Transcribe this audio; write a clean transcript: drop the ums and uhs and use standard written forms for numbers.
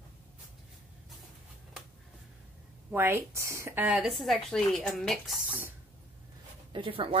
White. This is actually a mix of different